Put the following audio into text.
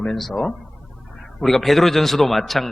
보면서 우리가 베드로전서도 마찬가지.